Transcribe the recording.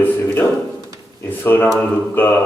했어요. 그죠? 선한 것과.